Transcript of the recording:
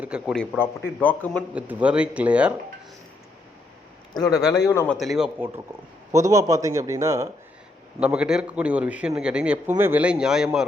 இருக்கக்கூடிய property, document with very clear. இதோட விலையும் நம்ம தெளிவாக போட்டிருக்கோம். பொதுவாக பார்த்தீங்க அப்படின்னா நம்மக்கிட்ட இருக்கக்கூடிய ஒரு விஷயம்னு கேட்டிங்கன்னா எப்பவுமே விலை நியாயமாக.